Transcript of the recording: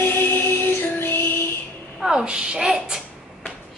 Oh shit!